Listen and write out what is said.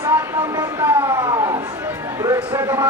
7 number तास. प्रेक्षक.